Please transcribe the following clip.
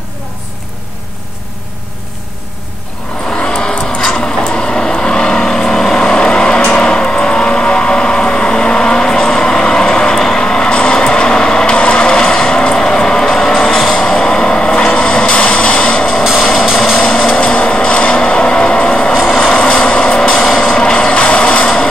(no speech)